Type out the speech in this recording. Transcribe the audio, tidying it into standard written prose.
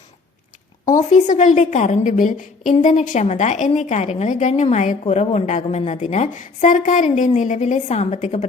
ഓഫീസുകളുടെ current bill, ഇന്ധനക്ഷമത എന്നീ കാര്യങ്ങളിൽ ഗണ്യമായ കുറവ് ഉണ്ടാകുമെന്നതിനാൽ സർക്കാരിന്റെ നിലവിലെ സാമ്പത്തിക